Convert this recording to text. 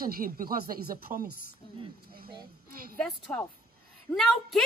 Him because there is a promise. Verse 12. Now.